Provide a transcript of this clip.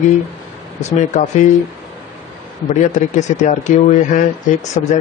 इसमें काफ़ी बढ़िया तरीके से तैयार किए हुए हैं। एक सब्जेक्ट।